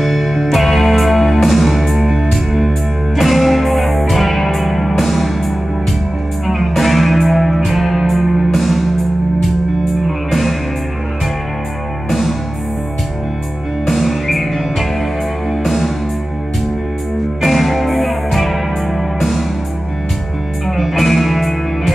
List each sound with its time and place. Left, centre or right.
0.0 s music: centre
10.0 s music: centre
12.1 s music: centre
13.8 s music: centre
17.4 s music: centre
20.6 s music: centre